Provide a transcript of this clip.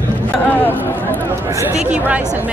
Sticky rice and